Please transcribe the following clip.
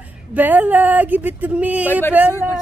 Bella, give it to me, Bella.